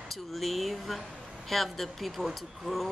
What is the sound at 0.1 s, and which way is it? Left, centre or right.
Speech, centre.